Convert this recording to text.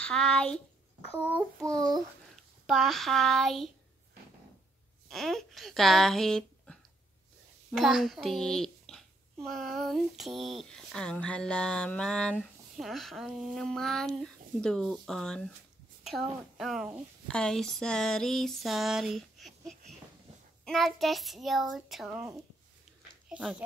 Bahay, kubo, bahay. Kahit munti Munti ang halaman naman doon doon ay sari-sari. Not just your tongue. Okay.